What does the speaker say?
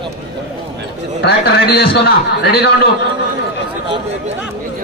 Tractor ready చేసుకున్నా, రెడీగా ఉండు.